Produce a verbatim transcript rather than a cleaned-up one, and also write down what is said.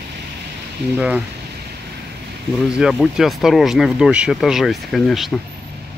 Да. Друзья, будьте осторожны в дождь, это жесть, конечно.